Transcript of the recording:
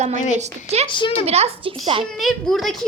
Zaman geçtikçe. Şimdi biraz ciksel. Şimdi buradaki